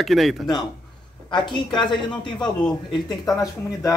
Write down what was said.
Aqui, né, Ita? Não. Aqui em casa ele não tem valor, ele tem que estar nas comunidades.